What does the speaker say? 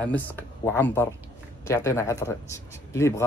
مسك وعنبر كيعطينا عطر اللي بغا.